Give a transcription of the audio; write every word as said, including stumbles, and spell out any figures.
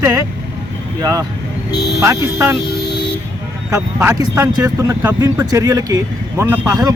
అయితే ఆ, పాకిస్తాన్ క- పాకిస్తాన్ చేస్తున్న కవ్వింపు చర్యలకి మొన్న పహల్.